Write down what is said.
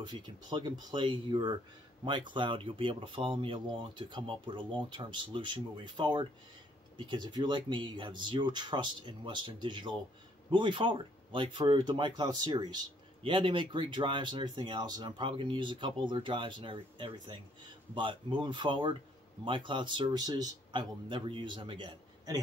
If you can plug and play your MyCloud, you'll be able to follow me along to come up with a long-term solution moving forward. Because if you're like me, you have zero trust in Western Digital moving forward, like for the MyCloud series. Yeah, they make great drives and everything else, and I'm probably going to use a couple of their drives and everything. But moving forward, MyCloud services, I will never use them again.